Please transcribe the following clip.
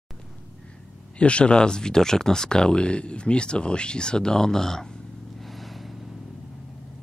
Jeszcze raz widoczek na skały w miejscowości Sedona.